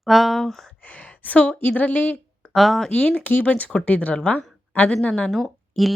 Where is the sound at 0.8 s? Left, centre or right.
Left.